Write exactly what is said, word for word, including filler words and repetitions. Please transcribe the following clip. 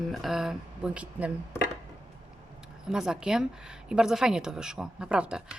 E, błękitnym mazakiem i bardzo fajnie to wyszło, naprawdę.